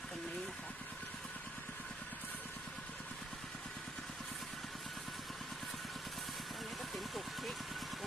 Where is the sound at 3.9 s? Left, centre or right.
Centre.